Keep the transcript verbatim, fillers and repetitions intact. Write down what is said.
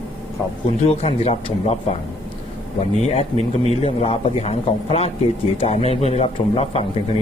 ขอบคุณทุกท่านที่รับชมรับฟัง วันนี้แอดมินก็มีเรื่องราวปาฏิหาริย์ของพระเกจิอาจารย์ให้เพื่อนได้รับชมรับฟังเพียงเท่านี้